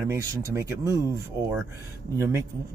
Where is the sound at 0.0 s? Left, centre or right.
Centre.